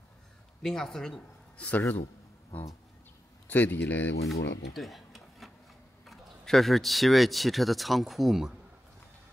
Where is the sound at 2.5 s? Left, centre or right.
Centre.